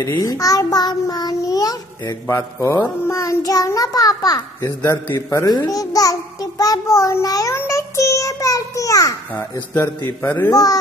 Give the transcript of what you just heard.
और बात मानिए। एक बात और मान जाओ ना पापा। इस धरती पर, इस धरती पर बोलना ही होना चाहिए बेटिया। हाँ, इस धरती पर।